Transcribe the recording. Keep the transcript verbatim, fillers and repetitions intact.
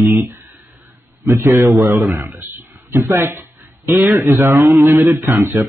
The material world around us. In fact, air is our own limited concept.